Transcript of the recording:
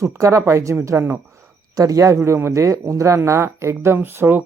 सुटकारा पाहिजे मित्रांनो, तर या व्हिडिओमध्ये उंदरांना एकदम सळो.